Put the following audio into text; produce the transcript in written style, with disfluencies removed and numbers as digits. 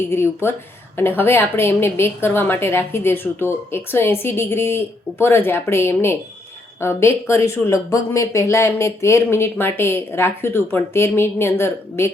Degree ઉપર. અને હવે આપણે એમને બેક કરવા માટે રાખી દઈશું. તો 180 ડિગ્રી ઉપર જ આપણે એમને બેક કરીશું. લગભગ મેં પહેલાં એમને 13 મિનિટ માટે રાખ્યું હતું, પણ 13 મિનિટની અંદર બેક.